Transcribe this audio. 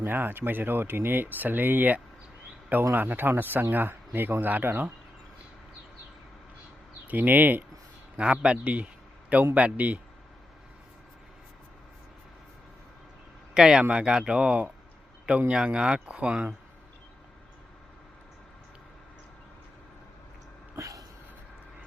ဗျာကျွန်မတို့ဒီနေ့14ရက်3လ2025နေကုန်စာအတွက်နော်ဒီနေ့5ပတ်တီ3ပတ်တီကတ်ရမှာကတော့305ခွန်။